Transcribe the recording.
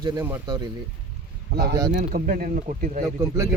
ಜನ ಮಾಡ್ತಾವ್ರಿ ಇಲ್ಲಿ. ಅಲ್ಲ, ಅದನ್ನೇನು ಕಂಪ್ಲೇಂಟ್ ಏನೋ ಕೊಟ್ಟಿದ್ರ? ನಾವು ಕಂಪ್ಲೇಂಟ್.